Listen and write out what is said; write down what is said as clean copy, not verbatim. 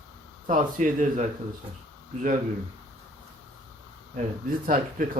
Tavsiye ederiz arkadaşlar. Güzel bir ürün. Evet, bizi takipte kalın.